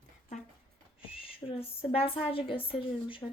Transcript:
Bak şurası. Ben sadece gösteriyorum şöyle.